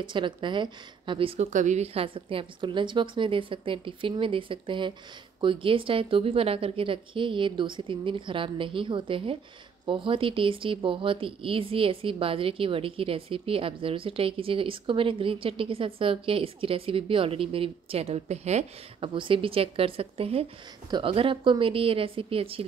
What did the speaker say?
अच्छा लगता है। आप इसको कभी भी खा सकते हैं, आप इसको लंच बॉक्स में दे सकते हैं, टिफ़िन में दे सकते हैं, कोई गेस्ट आए तो भी बना करके रखिए। ये 2 से 3 दिन ख़राब नहीं होते हैं। बहुत ही टेस्टी, बहुत ही ईजी ऐसी बाजरे की वड़ी की रेसिपी आप ज़रूर से ट्राई कीजिएगा। इसको मैंने ग्रीन चटनी के साथ सर्व किया है। इसकी रेसिपी भी ऑलरेडी मेरी चैनल पे है, आप उसे भी चेक कर सकते हैं। तो अगर आपको मेरी ये रेसिपी अच्छी